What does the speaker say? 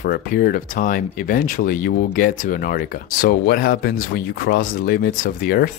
For a period of time, eventually you will get to Antarctica. So what happens when you cross the limits of the Earth?